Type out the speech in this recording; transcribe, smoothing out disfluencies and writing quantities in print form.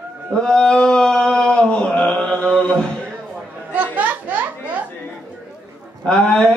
Hello, hello. I